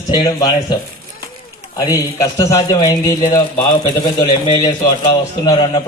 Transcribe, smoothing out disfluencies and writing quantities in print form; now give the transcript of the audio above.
చేయడం మానేశారు. అది కష్టసాధ్యమైంది లేదా బాగా పెద్ద పెద్ద ఎమ్మెల్యేస్ అట్లా వస్తున్నారు అన్నప్పుడు.